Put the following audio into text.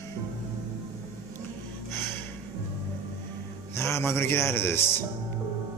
How am I gonna get out of this?